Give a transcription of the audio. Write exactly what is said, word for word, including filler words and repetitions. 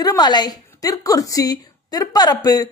Thirumalai, Thirukurichi, Thirparappu.